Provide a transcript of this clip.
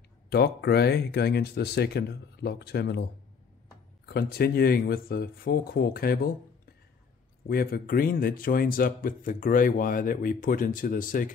Dark gray going into the second lock terminal. Continuing with the 4-core cable, we have a green that joins up with the gray wire that we put into the second.